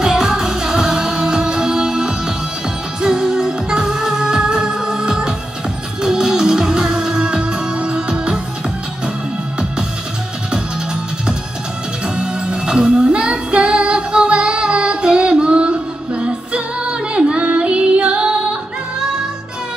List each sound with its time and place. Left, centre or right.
0.0 s music: centre
12.2 s music: centre